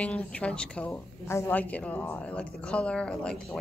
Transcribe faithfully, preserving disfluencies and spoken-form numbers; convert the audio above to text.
Trench coat. I like it a lot. I like the color. I like the way.